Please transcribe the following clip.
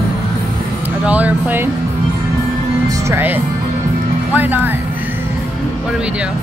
$1 a play? Let's try it. Why not? What do we do?